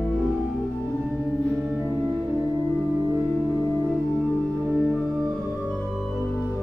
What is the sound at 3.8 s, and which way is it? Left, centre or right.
Organ, centre.